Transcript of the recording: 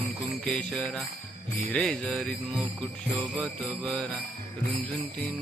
कुमकुम केशरा, हिरे जरीत मुकुट शोभत बरा, रुंझुनती.